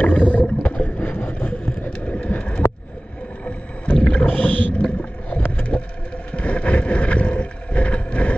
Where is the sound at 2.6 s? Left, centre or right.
Left.